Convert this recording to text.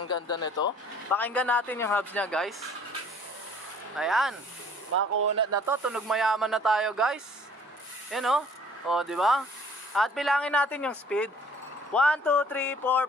Ang ganda nito. Pakinggan natin yung hubs niya, guys. Ayan. Makunat na to. Tunog mayaman na tayo, guys. Yan oh. Oh, di ba? At bilangin natin yung speed. 1, 2, 3, 4,